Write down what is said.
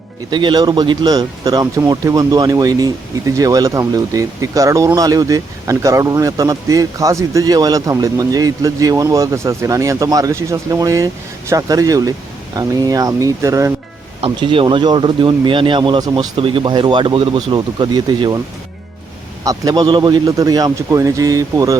इथे गेल्यावर बघितलं तर आमचे मोठे बंधू आणि वहिनी इथे जेवायला थांबले होते. ते कराडवरून आले होते आणि कराडवरून येताना ते खास इथे जेवायला थांबलेत. म्हणजे इथलं जेवण बघा कसं असेल. आणि यांचा मार्गशीर्ष असल्यामुळे शाकाहारी जेवले. आणि आम्ही तर आमची जेवणाची ऑर्डर देऊन मी आणि अमोल असं मस्तपैकी बाहेर वाट बघत बसलो होतो, कधी येते जेवण. आतल्या बाजूला बघितलं तर या आमची कोयनेची पोरं.